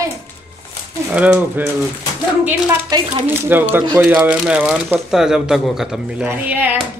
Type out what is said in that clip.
अरे वो फिर नमकीन लगता ही खानी। जब तक कोई आवे मेहमान पत्ता, जब तक वो खत्म मिले। अरे।